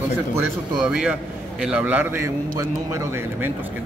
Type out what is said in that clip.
Entonces, por eso todavía el hablar de un buen número de elementos que